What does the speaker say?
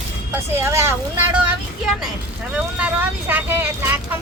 પછી હવે આ ઉનાળો આવી ગયો ને, હવે ઉનાળો આવી જાહે એટલે આ.